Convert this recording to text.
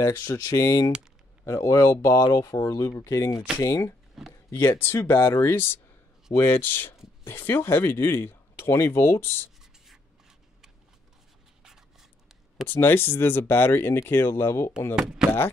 Extra chain, an oil bottle for lubricating the chain. You get two batteries, which they feel heavy duty, 20 volts. What's nice is there's a battery indicator level on the back.